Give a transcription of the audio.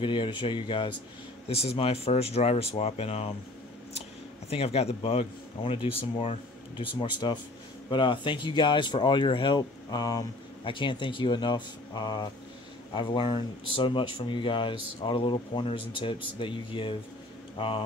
Video to show you guys. This is my first driver swap, and I think I've got the bug. I want to do some more stuff. But thank you guys for all your help. I can't thank you enough. I've learned so much from you guys, all the little pointers and tips that you give.